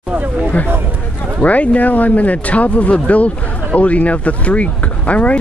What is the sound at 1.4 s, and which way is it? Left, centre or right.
Speech, left.